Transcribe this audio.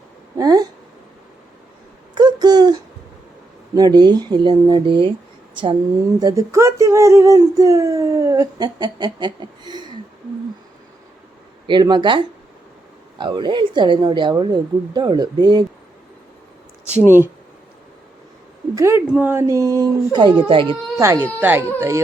ಹಾಂ ಕುಕ್ಕು ನೋಡಿ, ಇಲ್ಲೊಂದು ನೋಡಿ, ಚಂದದ ಕೋತಿ ಮಾರಿ ಬಂತು. ಹೇಳು ಮಗ. ಅವಳು ಹೇಳ್ತಾಳೆ ನೋಡಿ, ಅವಳು ಗುಡ್ಡವಳು ಬೇಗ. Chini, good morning. ಕೈಗೆ ತಾಗಿ ತಾಗಿ ತಾಗಿ. ಅಯ್ಯೋ.